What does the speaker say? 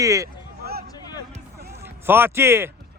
Fatih.